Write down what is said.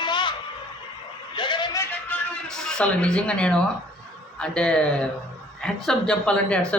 అసలు నిజంగా నేను అంటే హ్యాట్సప్ చెప్పాలంటే హ్యాట్సప్.